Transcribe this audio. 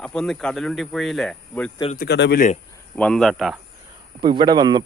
അപ്പൊ ഒന്ന് കടലുണ്ടിപ്പുഴയിലെ വെളുത്തെഴുത്ത് കടവില് വന്നതാട്ടാ. അപ്പൊ ഇവിടെ വന്നപ്പോൾ.